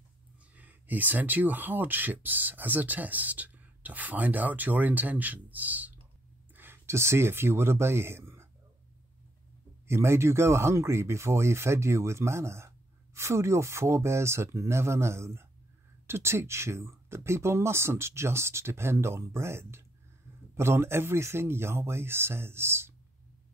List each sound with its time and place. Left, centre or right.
0.6 s speech: right
9.8 s speech: right